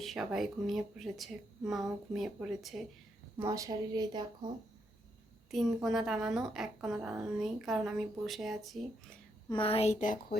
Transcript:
সবাই ঘুমিয়ে পড়েছে, মাও ঘুমিয়ে পড়েছে। মশারির এই দেখো তিন কোনা টানানো, এক কোনা টানানো নেই, কারণ আমি বসে আছি। মা এই দেখো।